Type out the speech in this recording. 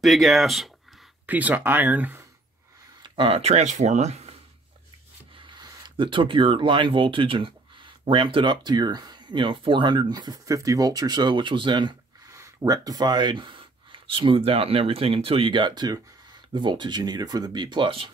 Big ass piece of iron transformer that took your line voltage and ramped it up to your, 450 volts or so, which was then rectified, smoothed out and everything until you got to the voltage you needed for the B plus.